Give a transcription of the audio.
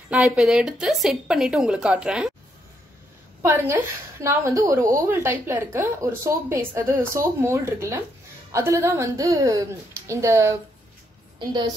நான் இப்போ இதை எடுத்து செட் பண்ணிட்டு உங்களுக்கு காட்டுறேன். பாருங்க, நான் வந்து ஒரு ஓவல் டைப்ல இருக்க ஒரு சோப் பேஸ், அது சோப் மோல்டு இருக்குல்ல, அதுல தான் வந்து இந்த